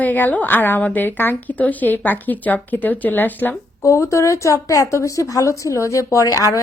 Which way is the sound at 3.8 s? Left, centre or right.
Left.